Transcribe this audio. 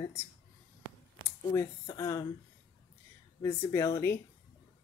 With visibility.